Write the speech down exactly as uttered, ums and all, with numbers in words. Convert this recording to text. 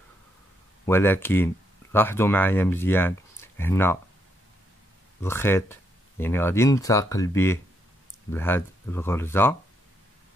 ولكن لاحظوا معايا مزيان هنا الخيط يعني غادي ننتقل به لهاد الغرزه.